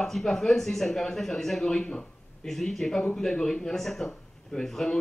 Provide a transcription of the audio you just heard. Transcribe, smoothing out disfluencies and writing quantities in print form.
Partie pas fun, c'est ça nous permettrait de faire des algorithmes. Et je vous ai dit qu'il n'y avait pas beaucoup d'algorithmes, il y en a certains qui peuvent être vraiment